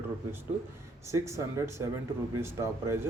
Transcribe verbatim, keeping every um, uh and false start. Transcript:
Rupees to six hundred seventy rupees top price.